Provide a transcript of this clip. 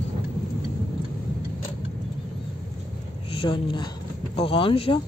Jaune orange.